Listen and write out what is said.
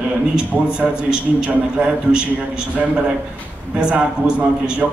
Nincs pontszerzés, nincsenek lehetőségek, és az emberek bezárkóznak, és